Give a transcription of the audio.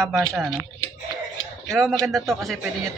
Mahaba siya, no? Pero maganda to kasi pwede nyo.